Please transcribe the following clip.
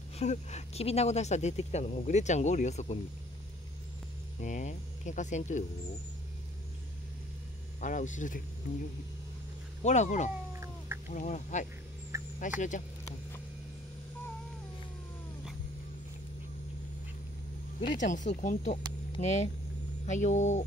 きびなご出したら出てきたの。もうグレちゃんゴールよ、そこに。ねえ、喧嘩せんとよ。あら、後ろで匂い。ほらほら。ほらほら、はい。はい、シロちゃん。グレちゃんもすぐこんと。ねえ。はいよー。